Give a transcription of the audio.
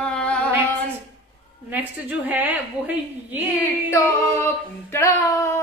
Next जो है वो है ये टॉप।